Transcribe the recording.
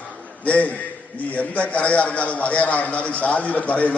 டேய், நீ எந்த கரையா இருந்தாலும் வகையரா இருந்தாலும் சாதியில பறைய.